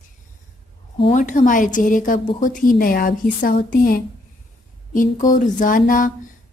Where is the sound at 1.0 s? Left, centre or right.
Left.